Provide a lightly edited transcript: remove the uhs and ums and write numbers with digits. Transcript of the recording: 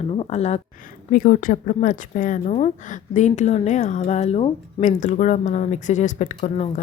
అలా మీకు ఒకటి చెప్పడం మర్చిపోయాను, దీంట్లోనే ఆవాలు మెంతులు కూడా మనం మిక్సీ చేసి పెట్టుకున్నాం.